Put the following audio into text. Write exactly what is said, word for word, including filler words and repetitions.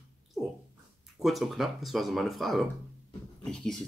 So, kurz und knapp, das war so meine Frage. Ich gieße